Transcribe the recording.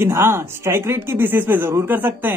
लेकिन हाँ, strike rate के बेसिस पे जरूर कर सकते हैं।